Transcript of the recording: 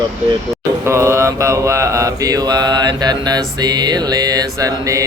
Dukkho bhava. Abhivādanasīlissa